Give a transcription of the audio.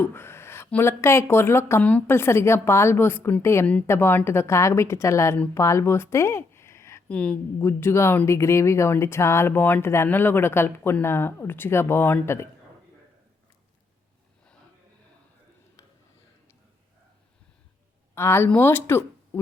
ములక్కాయ కూరలో కంపల్సరిగా పాలు పోసుకుంటే ఎంత బాగుంటుందో. కాగబెట్టి చల్లారిన పాలు పోస్తే గుజ్జుగా ఉండి గ్రేవీగా ఉండి చాలా బాగుంటుంది. అన్నంలో కూడా కలుపుకున్న రుచిగా బాగుంటుంది. ఆల్మోస్ట్.